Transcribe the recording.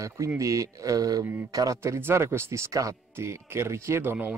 Quindi caratterizzare questi scatti che richiedono